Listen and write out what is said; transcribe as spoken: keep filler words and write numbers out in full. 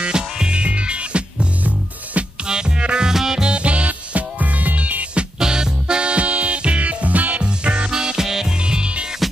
(no speech)